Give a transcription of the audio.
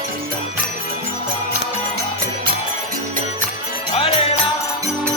Hare Rama.